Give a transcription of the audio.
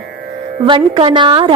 வன்கணார்.